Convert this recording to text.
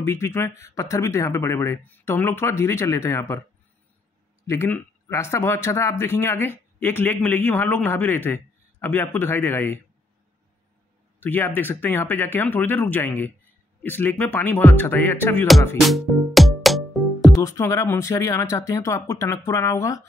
बीच बीच में पत्थर भी थे यहाँ पे बड़े बड़े, तो हम लोग थोड़ा धीरे चल रहे थे यहाँ पर, लेकिन रास्ता बहुत अच्छा था। आप देखेंगे आगे एक लेक मिलेगी, वहाँ लोग नहा भी रहे थे, अभी आपको दिखाई देगा ये। तो ये आप देख सकते हैं, यहाँ पे जाके हम थोड़ी देर रुक जाएंगे। इस लेक में पानी बहुत अच्छा था, ये अच्छा व्यू था काफ़ी। तो दोस्तों अगर आप मुनस्यारी आना चाहते हैं तो आपको टनकपुर आना होगा।